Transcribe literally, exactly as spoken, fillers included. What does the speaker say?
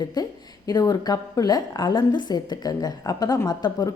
எடுத்து இதை ஒரு கப்பில் அளந்து சேர்த்துக்கங்க. அப்போ தான் மற்ற பொருட்கள்.